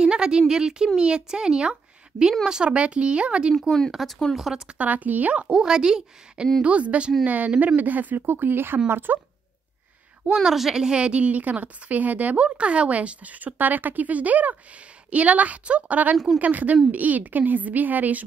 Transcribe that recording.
هنا غادي ندير الكمية الثانية بين ما شربات ليا، غتكون الأخرى تقطرات ليا، وغادي ندوز باش نمرمدها في الكوك اللي حمرته، ونرجع لهذه اللي كنغطس فيها دابا ونلقاها واجدة. شفتوا الطريقة كيفاش دايرة؟ الا لاحظتوا راه غنكون كنخدم بايد كنهز بها ريش.